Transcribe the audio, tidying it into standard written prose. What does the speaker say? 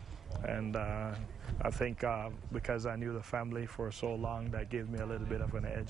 And I think because I knew the family for so long, that gave me a little bit of an edge.